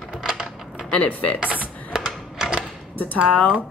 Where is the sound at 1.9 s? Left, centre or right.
Centre.